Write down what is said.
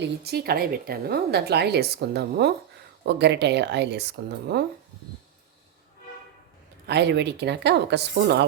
ఇచ్చి కడాయి పెట్టాను. దాంట్లో ఆయిల్ వేసుకుందాము. ఒక గరిటె ఆయిల్ వేసుకుందాము. ఆయిల్ వేడెక్కినాక ఒక స్పూన్.